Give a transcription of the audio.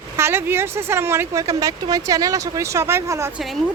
Hello viewers, আসসালামু আলাইকুম, welcome back to my channel. আশা করি সবাই ভালো আছেন। এই মুহূর্তে।